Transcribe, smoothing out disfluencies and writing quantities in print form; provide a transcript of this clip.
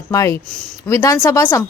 माळी, विधानसभा.